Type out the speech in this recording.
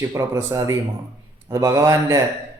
ക്ഷിപ്രപ്രസാദിയുമാണ്. അത് ഭഗവാന്റെ